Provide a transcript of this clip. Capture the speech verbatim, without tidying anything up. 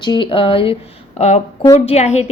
ची खोड जी आहे.